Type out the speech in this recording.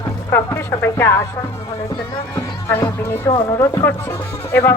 কক্ষে সবাইকে আসন গ্রহণের জন্য আমি বিনীত অনুরোধ করছি এবং।